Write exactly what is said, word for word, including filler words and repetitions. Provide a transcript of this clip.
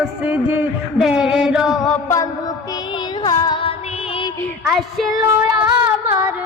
মসজিদের পালকি খানি আসলো আমার।